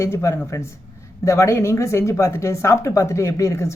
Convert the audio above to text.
செஞ்சு பாருங்கள் ஃப்ரெண்ட்ஸ். இந்த வடையை நீங்களும் செஞ்சு பார்த்துட்டு சாப்பிட்டு பார்த்துட்டு எப்படி இருக்குன்னு.